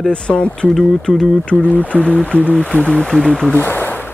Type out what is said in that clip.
Descente, tout doux, tout doux, tout doux, tout doux, tout doux, tout doux, tout doux, tout doux.